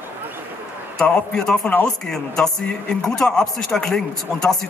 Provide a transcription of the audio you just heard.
Da ob wir davon ausgehen, dass sie in guter Absicht erklingt und dass sie